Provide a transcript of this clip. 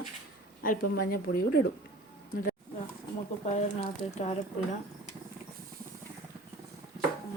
അല്പം മഞ്ഞൾപ്പൊടി കൂടി ഇടും. എന്നിട്ട് നമുക്ക് പയറിനകത്തിട്ട് അരപ്പിടാം.